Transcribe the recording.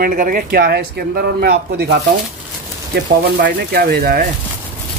Comment करके क्या है इसके अंदर, और मैं आपको दिखाता हूँ कि पवन भाई ने क्या भेजा है।